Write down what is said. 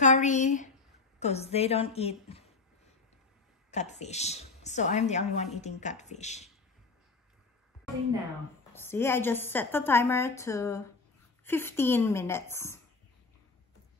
Curry, because they don't eat catfish. So I'm the only one eating catfish. Now. See, I just set the timer to 15 minutes.